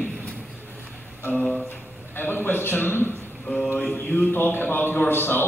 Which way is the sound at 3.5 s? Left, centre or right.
Left.